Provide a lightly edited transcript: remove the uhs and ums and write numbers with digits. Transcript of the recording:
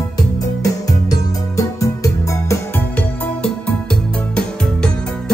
(no speech)